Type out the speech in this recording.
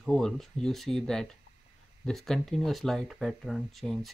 Holes, you see that this continuous light pattern changes.